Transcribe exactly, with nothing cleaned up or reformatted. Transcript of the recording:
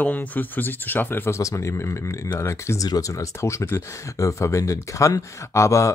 Für, für sich zu schaffen, etwas, was man eben im, im, in einer Krisensituation als Tauschmittel äh, verwenden kann. Aber